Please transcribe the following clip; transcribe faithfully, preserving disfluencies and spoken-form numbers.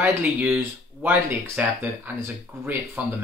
Widely used, widely accepted, and is a great fundamental.